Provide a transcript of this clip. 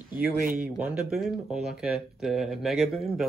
UE Wonderboom or like the Mega Boom, but